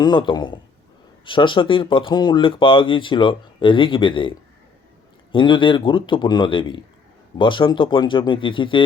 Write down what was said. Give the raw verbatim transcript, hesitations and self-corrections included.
অন্যতম। সরস্বতীর প্রথম উল্লেখ পাওয়া গিয়েছিল ঋগ্বেদে। হিন্দুদের গুরুত্বপূর্ণ দেবী। বসন্ত পঞ্চমী তিথিতে।